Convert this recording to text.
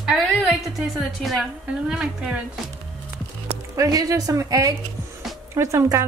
I really like the taste of the chile. It's one of my favorites. But here's just some egg with some.